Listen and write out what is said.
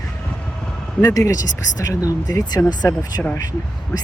Не дивлячись по сторонам, дивіться на себе вчорашнє. Ось.